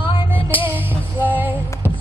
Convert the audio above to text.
Diamond in the flesh.